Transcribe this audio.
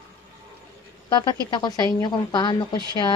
Papakita ko sa inyo kung paano ko siya.